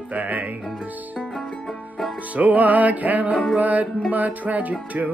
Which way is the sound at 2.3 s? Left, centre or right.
Right.